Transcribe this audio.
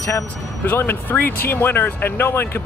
Attempts. There's only been 3 team winners and no one can